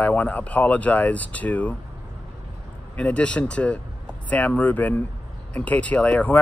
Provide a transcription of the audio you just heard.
I want to apologize to, in addition to Sam Rubin and KTLA or